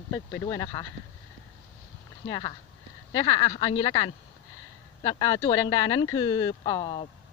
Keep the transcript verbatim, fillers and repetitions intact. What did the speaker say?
ตึกไปด้วยนะคะ เนี่ยค่ะ เนี่ยค่ะอ่ะเอางี้ละกัน จั่วแดงๆนั่นคือเอ่อ